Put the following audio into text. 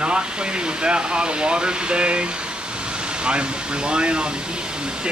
Not cleaning with that hot of water today. I'm relying on the heat from the